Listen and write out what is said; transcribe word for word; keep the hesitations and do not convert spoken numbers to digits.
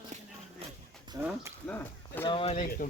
হ্যাঁ না। আসসালামু আলাইকুম।